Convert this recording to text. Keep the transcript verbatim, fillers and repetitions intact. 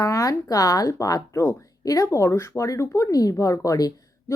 স্থান, কাল, পাত্র এরা পরস্পরের উপর নির্ভর করে।